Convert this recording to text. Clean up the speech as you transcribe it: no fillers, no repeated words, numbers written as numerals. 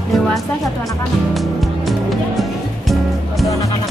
Dewasa, satu anak-anak. Satu anak-anak.